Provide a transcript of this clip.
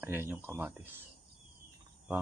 Ayan yung kamatis.